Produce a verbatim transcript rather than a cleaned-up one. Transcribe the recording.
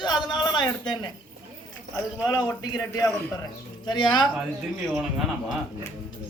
அதனால நான் எடுத்தேன்னு. அதுக்கு பதிலாக ஒட்டிக்கு ரெட்டியாக கொடுத்துட்றேன், சரியா? அது திரும்பி உனக்கு வேணாமா?